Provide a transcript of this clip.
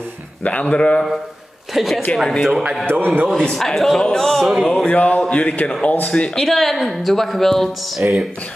De andere, ik ken het niet. I don't know these I don't know. Sorry. Know y'all. Jullie kennen ons niet. Iedereen, doe wat je wilt. Hey.